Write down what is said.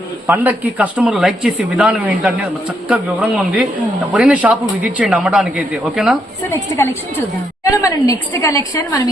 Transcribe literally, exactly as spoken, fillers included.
పండక్కి customer like చేసే విధానం ఏంటంటే చక్కగా వివరంగా ఉంది. ఎవరైనా షాపు విజిట్ చేయండి అమ్మడానికి అయితే, ఓకేనా? So next collection చూద్దాం. మనం నెక్స్ట్ కలెక్షన్ మనం.